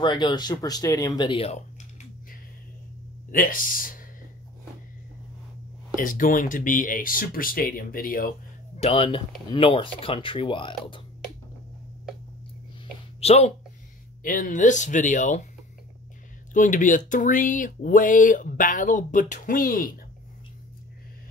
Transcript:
Regular Super Stadium video. This is going to be a Super Stadium video done North Country Wild. So, in this video, it's going to be a three-way battle between